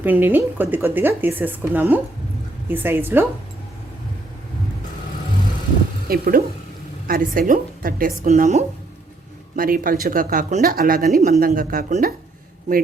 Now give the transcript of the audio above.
పిండిని కొద్ది కొద్దిగా తీసేసుకుందాము ఈ సైజులో. ఇప్పుడు అరిసెలు తట్టేసుకుందాము. మరి పలుచగా కాకుండా అలాగని మందంగా కాకుండా.